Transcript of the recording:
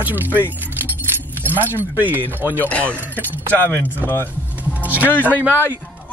Imagine being on your own. Jamming tonight. Excuse me, mate.